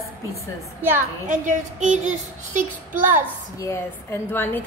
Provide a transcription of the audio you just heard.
Pieces. Yeah, okay. And there's ages 6 plus. Yes, and Dhvanit